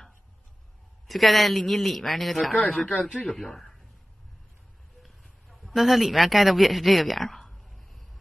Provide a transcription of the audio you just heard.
就盖在你里面那个条。它盖是盖的这个边儿。那它里面盖的不也是这个边儿吗？